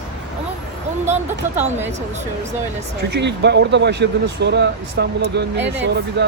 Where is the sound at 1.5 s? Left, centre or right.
Centre.